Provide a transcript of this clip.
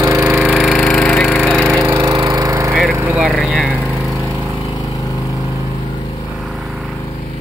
Mari kita lihat air keluarnya.